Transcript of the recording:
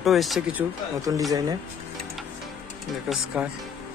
তো এসছে কিছু নতুন ডিজাইনের, দেখো স্কার্ট।